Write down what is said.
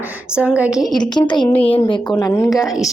So ಹಂಗಾಗಿ ಇದಕ್ಕಿಂತ ಇನ್ನೂ ಏನು ಬೇಕು ನನ್ಗೆ? ಇಷ್ಟ.